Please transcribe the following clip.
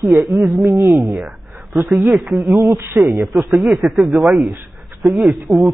И изменения. Потому что если и улучшение, потому что если ты говоришь, что есть улучшение,